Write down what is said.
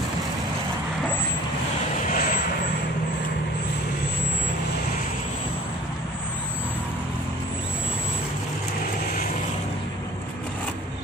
(no speech)